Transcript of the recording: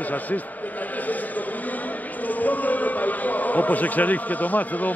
Assist. Όπως εξελίχθηκε το μάτς εδώ.